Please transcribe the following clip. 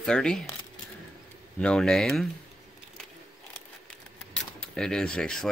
30. No name. It is a